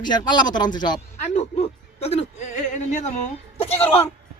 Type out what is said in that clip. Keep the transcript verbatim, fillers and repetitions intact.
পাল্লা পাথর আনছি সব। আনু নু জলদি নু। এনে নিয়ে যাবো। তা কি করব?